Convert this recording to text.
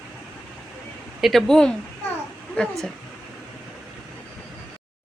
এটা বুম। আচ্ছা।